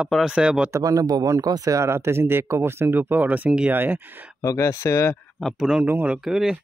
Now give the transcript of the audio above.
Apara sé bottapagné bobon ko, sé araté sin dekko bostung dupé, odo sin gíyayé. Odokké sé appunong dung, odokké.